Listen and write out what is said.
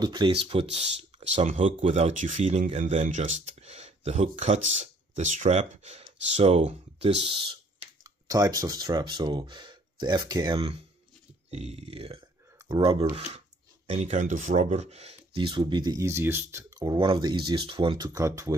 Place puts some hook without you feeling, and then just the hook cuts the strap. So this types of strap, so the FKM, the rubber, any kind of rubber, these will be the easiest or one of the easiest one to cut